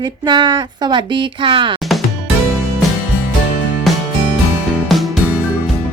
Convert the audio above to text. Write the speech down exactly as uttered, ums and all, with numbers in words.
ลิปหน้า สวัสดีค่ะ